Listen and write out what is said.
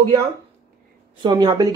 हो गया। सो हम यहाँ पे।